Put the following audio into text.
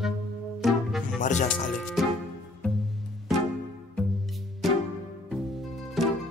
मर जा साले।